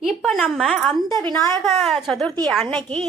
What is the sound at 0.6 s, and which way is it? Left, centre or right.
A woman's voice, centre.